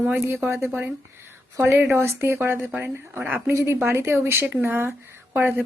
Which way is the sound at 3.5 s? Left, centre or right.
Right.